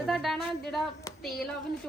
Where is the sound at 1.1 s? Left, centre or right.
Centre.